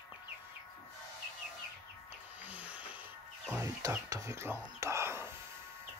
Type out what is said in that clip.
O i tak to wygląda.